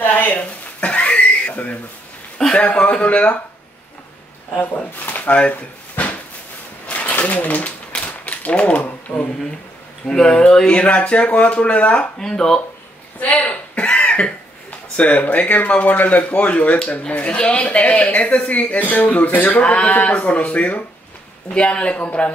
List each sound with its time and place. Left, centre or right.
0.0 s speech: left
0.4 s a sound: left
2.5 s speech: left
4.9 s speech: left
5.4 s drawer open or close: left
6.9 s a sound: left
7.2 s typewriter: left
10.0 s speech: centre
12.2 s speech: centre
13.2 s cough: left
17.1 s speech: left